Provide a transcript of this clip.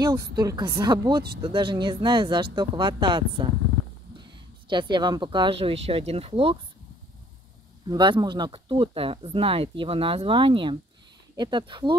Дел, столько забот, что даже не знаю, за что хвататься. Сейчас я вам покажу еще один флокс. Возможно, кто-то знает его название. Этот флокс.